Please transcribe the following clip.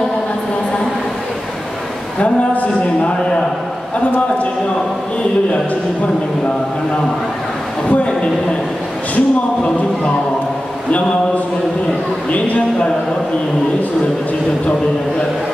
Lamang Sara. ခန္ဓာစီစဉ်900အထမအကျဉ်းမြောက်ပြည်ရရချီချီဖွဲ့မင်္ဂလာခန္ဓာမှာအဖွဲ့အနေနဲ့ရှုမောင်းထောင်ကျထောင်မြန်မာလိုဆိုရင်ဖြင့်ငြိမ်းချမ်းသာယာသောကရင်မြေဆိုတဲ့သီချင်းဖြင့်ဖျော်ဖြေရန်အတွက်။